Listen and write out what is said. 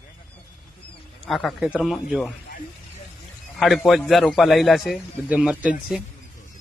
આખા ખેતરમાં જો 5,500 રોપા લઈલા છે, બધે મરચ જ છે.